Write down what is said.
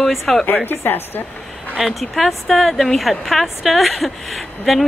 Is how it works. Antipasta. Antipasta, then we had pasta, then